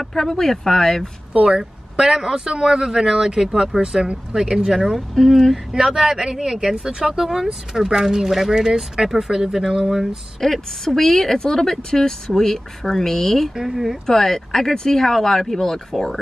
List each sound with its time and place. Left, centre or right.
0.0 s speech: centre
1.6 s speech: centre
5.1 s speech: centre
5.7 s speech: centre
7.7 s speech: centre
10.4 s speech: centre
13.6 s speech: centre
14.0 s speech: centre